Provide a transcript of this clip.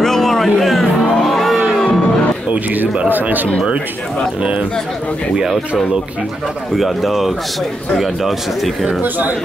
Real one right there. OG's about to sign some merch, and then we outro low key. We got dogs. We got dogs to take care of.